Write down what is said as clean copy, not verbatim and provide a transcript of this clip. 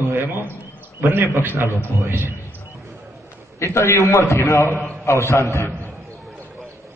હોય, એમાં બંને પક્ષના લોકો હોય છે. એ તો એ ઉંમરથી અવસાન થયું.